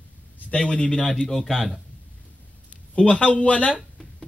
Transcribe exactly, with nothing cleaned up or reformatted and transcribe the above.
Si tawi woni min adi ɗo kana huwa hawwala.